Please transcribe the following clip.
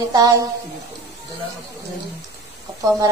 Tay. Sige po. Salamat po sa inyo. Opo,